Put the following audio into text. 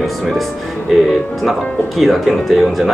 おすすめです。なんか大きいだけの低音じゃな